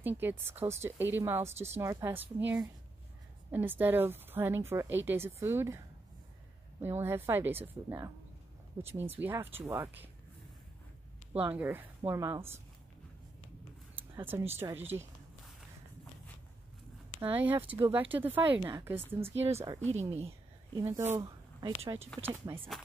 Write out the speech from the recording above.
Think it's close to 80 miles to Sonora Pass from here. And instead of planning for 8 days of food, we only have 5 days of food now, which means we have to walk longer, more miles. That's our new strategy. I have to go back to the fire now because the mosquitoes are eating me, even though I try to protect myself.